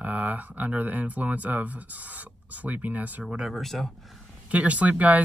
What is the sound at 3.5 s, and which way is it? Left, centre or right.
Speech, centre.